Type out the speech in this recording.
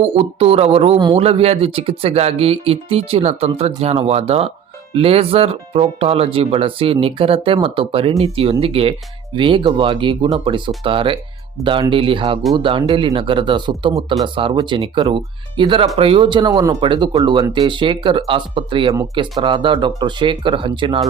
ಉತ್ತೂರವರು ಮೂಲವ್ಯಾಧಿ ಚಿಕಿತ್ಸೆಗಾಗಿ ಇತ್ತೀಚಿನ ತಂತ್ರಜ್ಞಾನವಾದ ಲೇಸರ್ ಪ್ರೋಕ್ಟಾಲಜಿ ಬಳಸಿ ನಿಖರತೆ ಮತ್ತು ಪರಿಣಿತಿಯೊಂದಿಗೆ ವೇಗವಾಗಿ ಗುಣಪಡಿಸುತ್ತಾರೆ. ದಾಂಡೇಲಿ ಹಾಗೂ ದಾಂಡೇಲಿ ನಗರದ ಸುತ್ತಮುತ್ತಲ ಸಾರ್ವಜನಿಕರು ಇದರ ಪ್ರಯೋಜನವನ್ನು ಪಡೆದುಕೊಳ್ಳುವಂತೆ ಶೇಖರ್ ಆಸ್ಪತ್ರೆಯ ಮುಖ್ಯಸ್ಥರಾದ ಡಾಕ್ಟರ್ ಶೇಖರ್ ಹಂಚಿನಾಳ್.